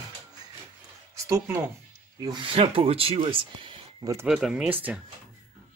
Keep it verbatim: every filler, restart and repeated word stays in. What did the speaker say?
Стукнул, и у меня получилось вот в этом месте.